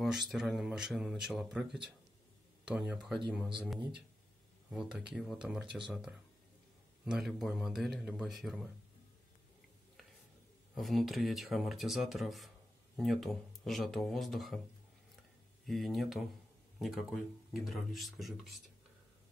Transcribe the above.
Ваша стиральная машина начала прыгать, то необходимо заменить вот такие вот амортизаторы на любой модели, любой фирмы. Внутри этих амортизаторов нету сжатого воздуха и нету никакой гидравлической жидкости.